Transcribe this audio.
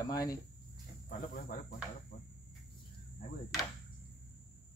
ไม่นี่ ปลาลบเลยปลาลบก่อนปลาลบก่อน ไหนเว้ย